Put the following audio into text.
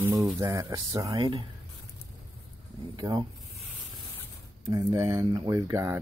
Move that aside. There you go. And then we've got